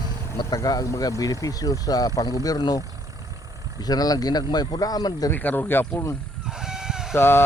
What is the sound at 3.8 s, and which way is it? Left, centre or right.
Speech, left.